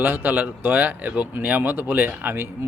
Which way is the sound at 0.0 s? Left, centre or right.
Right.